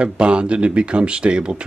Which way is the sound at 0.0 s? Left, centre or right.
Right.